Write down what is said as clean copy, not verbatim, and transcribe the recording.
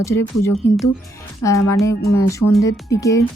বছরের পুজো কিন্তু মানে সন্ধ্যের দিকে।